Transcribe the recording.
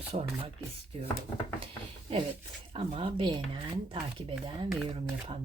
Sormak istiyorum. Evet, ama beğenen, takip eden ve yorum yapan.